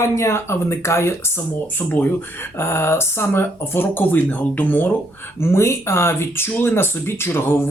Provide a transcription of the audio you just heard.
Виникає само собою. Саме в роковини Голодомору ми відчули на собі черговий.